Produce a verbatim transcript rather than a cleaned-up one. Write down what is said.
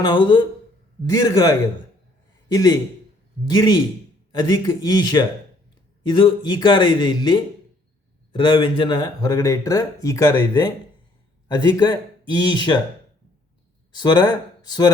ಹೌದು, ದೀರ್ಘ ಆಗ್ಯದ. ಇಲ್ಲಿ ಗಿರಿ ಅಧಿಕ ಈಶ, ಇದು ಈಕಾರ ಇದೆ. ಇಲ್ಲಿ ರ ವ್ಯಂಜನ ಹೊರಗಡೆ ಇಟ್ಟರೆ ಈಕಾರ ಇದೆ. ಅಧಿಕ ಈಶ, ಸ್ವರ ಸ್ವರ.